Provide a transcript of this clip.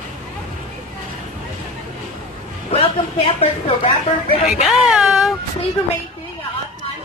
Welcome campers to Rapper River. There you go. Please remain seated at all times.